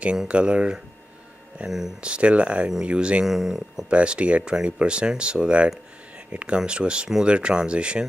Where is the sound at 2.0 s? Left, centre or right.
Right.